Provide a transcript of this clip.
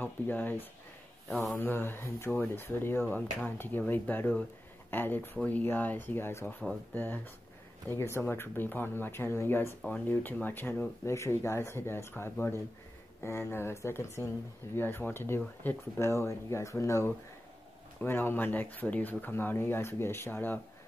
Hope you guys enjoy this video. I'm trying to get way better at it for you guys. You guys are the best. Thank you so much for being part of my channel. You guys are new to my channel, make sure you guys hit that subscribe button. And second thing, if you guys want to do, hit the bell, and you guys will know when all my next videos will come out, and you guys will get a shout out.